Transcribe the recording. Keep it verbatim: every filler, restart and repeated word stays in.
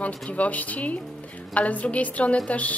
Wątpliwości, ale z drugiej strony też.